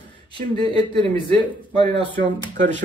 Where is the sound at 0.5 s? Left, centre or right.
Centre.